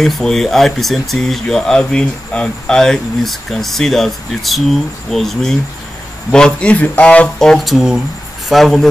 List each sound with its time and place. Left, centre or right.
0.0 s speech: centre
7.3 s speech: centre